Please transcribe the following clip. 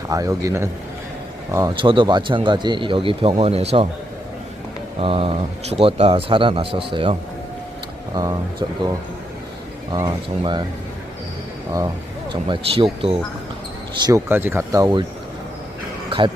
아, 여기는 저도 마찬가지 여기 병원에서 죽었다 살아났었어요. 저도 정말 지옥까지 갔다 갈.